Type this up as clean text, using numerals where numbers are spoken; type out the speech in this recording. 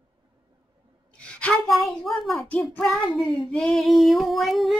Hi guys, welcome back to a brand new video, and